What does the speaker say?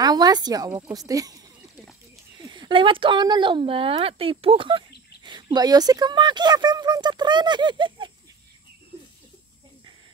Awas ya Allah Gusti. Lewat kono lho, Mbak, tiba kok. Mbak Yosi kemaki apa meloncat rene.